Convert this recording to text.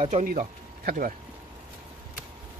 將呢度 cut 咗佢。